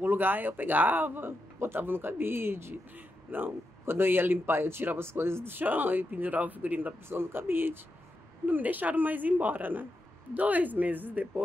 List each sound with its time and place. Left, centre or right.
0.0 s a man's voice: right